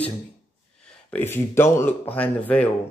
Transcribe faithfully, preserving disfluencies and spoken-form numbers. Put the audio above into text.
To me. But if you don't look behind the veil,